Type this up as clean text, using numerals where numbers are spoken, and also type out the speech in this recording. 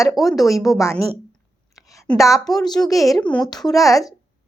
ও দৈববাণী। দ্বাপর যুগের মথুরার।